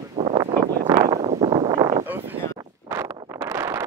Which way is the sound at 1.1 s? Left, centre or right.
Right.